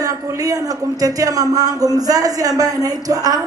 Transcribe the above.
Na kulia na kumtetea mama yangu mzazi ambaye anaitwa.